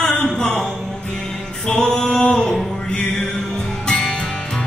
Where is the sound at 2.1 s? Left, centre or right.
Left.